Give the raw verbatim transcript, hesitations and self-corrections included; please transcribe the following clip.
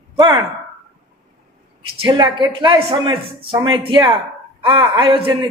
પણ છેલ્લા કેટલાય સમય સમય થયા આ આયોજનની.